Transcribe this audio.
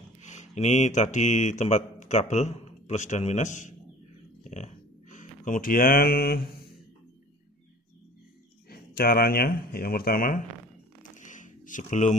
Ini tadi tempat kabel plus dan minus ya. Kemudian caranya yang pertama, sebelum